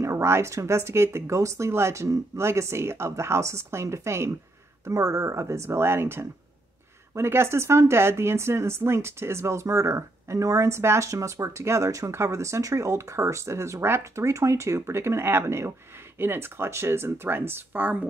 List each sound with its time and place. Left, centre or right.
0.0 s speech: right